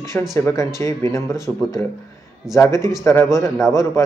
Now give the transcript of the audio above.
शिक्षण सेवकांचे विनम्र सुपुत्र, जागतिक स्तरावर नावारूपास.